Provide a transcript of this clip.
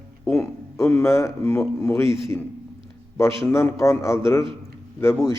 Ümme Muğisin başından kan aldırır ve bu.